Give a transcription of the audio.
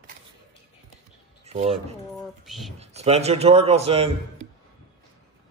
Schwartz. Spencer Torkelson.